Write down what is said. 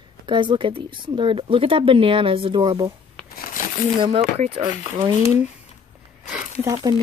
Guys, look at these. Look at that banana, is adorable. And the milk crates are green. That banana.